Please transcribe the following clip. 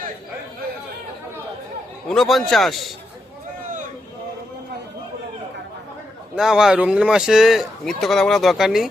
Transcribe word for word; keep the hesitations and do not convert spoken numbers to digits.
উনপঞ্চাশ। না ভাই, রমজান মাসে মিথ্যে কথা বলার দরকার নেই।